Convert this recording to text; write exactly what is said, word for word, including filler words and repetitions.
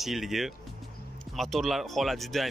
Yilgi motorlar holati juda.